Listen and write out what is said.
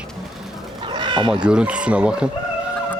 Ama görüntüsüne bakın.